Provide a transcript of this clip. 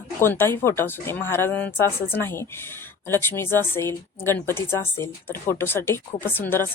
कोणताही फोटो असू दे, महाराजांचा असंच नाही, लक्ष्मीचा असेल, गणपतीचा असेल, तर फोटोसाठी खूपच सुंदर असं.